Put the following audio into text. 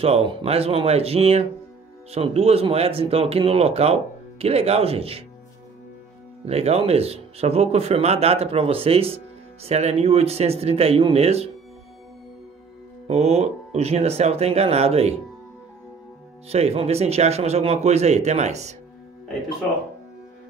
Pessoal, mais uma moedinha. São duas moedas então aqui no local. Que legal, gente. Legal mesmo. Só vou confirmar a data para vocês, se ela é 1831 mesmo. Ou o Ginha da Selva tá enganado aí. Isso aí, vamos ver se a gente acha mais alguma coisa aí. Até mais. Aí, pessoal.